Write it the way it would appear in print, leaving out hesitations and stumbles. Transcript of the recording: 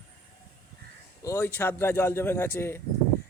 ওই ছাদটা জল জমে গেছে।